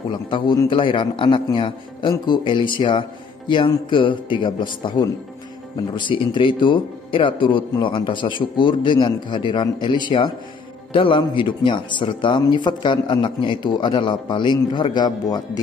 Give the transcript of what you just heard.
Ulang tahun kelahiran anaknya Engku Elisha yang ke-13 tahun. Menerusi entri itu, Era turut meluahkan rasa syukur dengan kehadiran Elisha dalam hidupnya serta menyifatkan anaknya itu adalah paling berharga buat.